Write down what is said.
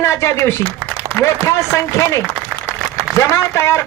दिनाच्या दिवशी मोठ्या संख्येने जमाव तयार.